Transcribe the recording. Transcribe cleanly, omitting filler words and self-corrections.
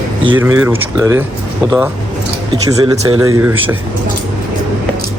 21,5 lari. Bu da 250 TL gibi bir şey.